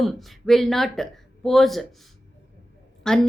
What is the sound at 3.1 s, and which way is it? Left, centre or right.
Speech, centre.